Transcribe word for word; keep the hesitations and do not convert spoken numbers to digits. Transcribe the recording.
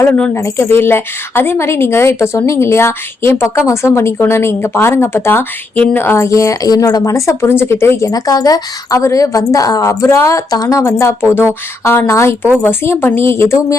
வாழணும்னு நினைக்கவே இல்லை. அதே மாதிரி நீங்கள் இப்போ சொன்னீங்க இல்லையா, என் பக்கம் வசம் பண்ணிக்கணும்னு, இங்கே பாருங்க அப்பதான் என் என்னோட மனசை புரிஞ்சுக்கிட்டு எனக்காக அவர் வந்தா, அவரா தானாக வந்தால் போதும். நான் இப்போது வசியம் பண்ணி எதுவுமே.